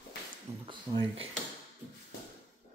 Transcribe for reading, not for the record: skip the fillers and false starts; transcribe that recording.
It looks like.